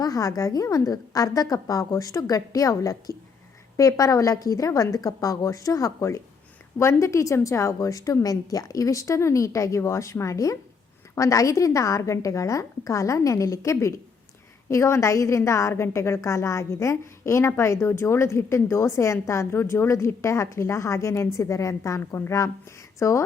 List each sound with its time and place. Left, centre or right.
0.0 s a woman's voice: left